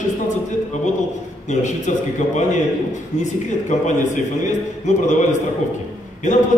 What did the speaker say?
16 лет работал в швейцарской компании, не секрет, компания Safe Invest, мы продавали страховки. И нам